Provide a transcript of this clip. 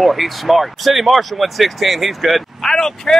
He's smart. City Marshall went 16. He's good. I don't care.